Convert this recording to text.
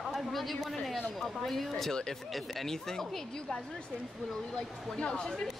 I really want an animal. Will you? Taylor, if anything. Okay, do you guys understand? It's literally like $20. No, she's going to.